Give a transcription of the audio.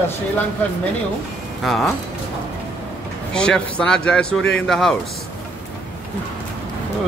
Sri Lankan menu. Chef Sanath Jayasuriya in the house.